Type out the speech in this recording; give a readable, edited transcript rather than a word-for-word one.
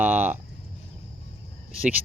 6.